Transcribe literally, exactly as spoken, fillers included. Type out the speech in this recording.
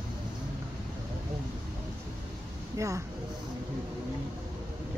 Yeah.